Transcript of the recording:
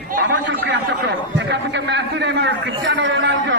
বামন ক্রীড়া চক্র, এখান থেকে মেসি, নেইমার, ক্রিস্টিয়ানো রোনালদো।